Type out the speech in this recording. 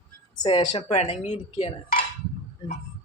ശേഷം പിണങ്ങിയിരിക്കുകയാണ്.